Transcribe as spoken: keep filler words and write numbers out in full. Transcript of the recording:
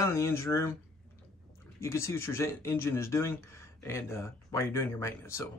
Down in the engine room, you can see what your engine is doing and uh, while you're doing your maintenance. So.